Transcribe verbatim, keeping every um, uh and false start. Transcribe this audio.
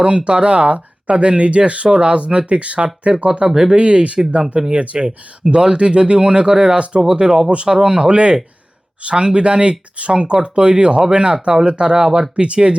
বরং তারা তাদের নিজস্ব রাজনৈতিক স্বার্থের কথা ভেবেই এই সিদ্ধান্ত নিয়েছে। দলটি যদি মনে করে রাষ্ট্রপতির অপসারণ হলে সাংবিধানিক সংকট তৈরি হবে না, তাহলে তারা আবার পিছিয়ে।